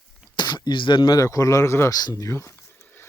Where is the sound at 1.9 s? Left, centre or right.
Left.